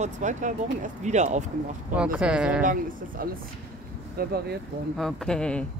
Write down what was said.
Vor 2, 3 Wochen erst wieder aufgemacht worden. Das war so lang ist das alles repariert worden. Okay.